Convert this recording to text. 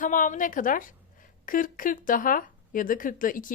Tamamı ne kadar? 40, 40 daha ya da 40 ile 2.